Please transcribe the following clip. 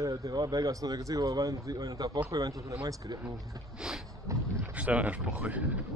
Tie beigās notiek dzīvo vai nu tā pohuj, vai nu tu kādiem aizskriet. Nu. Šitā vienkārši pohuj.